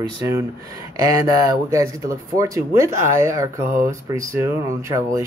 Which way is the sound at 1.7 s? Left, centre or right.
Centre.